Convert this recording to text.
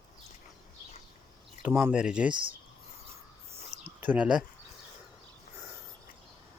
Duman vereceğiz tünele.